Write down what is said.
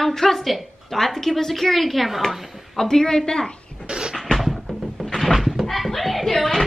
I don't trust it. So I have to keep a security camera on it. I'll be right back. What are you doing?